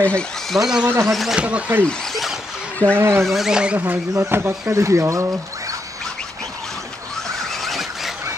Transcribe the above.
はい、まだまだ始まったばっかり。さあ、まだまだ始まったばっかりですよ。